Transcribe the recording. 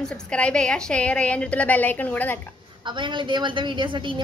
Subscribe ചെയ്യുക, share ചെയ്യുക, എന്റെ അടുത്തുള്ള ബെല്ലൈക്കൺ കൂടെ നിൽക്കാം. അപ്പോൾ ഞങ്ങൾ ഇതേപോലത്തെ വീഡിയോസ് ആയിട്ട് ഇനി.